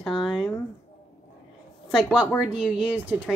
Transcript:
Time. It's like, what word do you use to